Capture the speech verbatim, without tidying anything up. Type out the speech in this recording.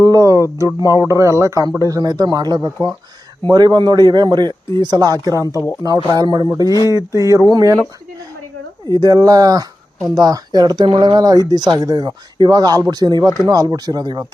Full ದುಡ್ಡು ಮಾಡ್ಬಿಟ್ರೆ ಎಲ್ಲ ಕಾಂಪಿಟೇಷನ್ ಐತೆ, ಮಾಡಲೇಬೇಕು. ಮರಿ ಬಂದು ನೋಡಿ, ಇವೇ ಮರಿ ಈ ಸಲ ಹಾಕಿರೋ ಅಂಥವು. ನಾವು ಟ್ರಯಲ್ ಮಾಡಿಬಿಟ್ಟು ಈ ಈ ರೂಮ್ ಏನು ಇದೆಲ್ಲ ಒಂದು ಎರಡು ತಿಂಗಳ ಮೇಲೆ ಐದು ದಿವಸ ಆಗಿದೆ ಇದು. ಇವಾಗ ಹಾಲು ಬಿಡ್ಸೀನಿ, ಇವತ್ತಿನೂ ಹಾಲು ಬಿಡ್ಸಿರೋದು ಇವತ್ತು.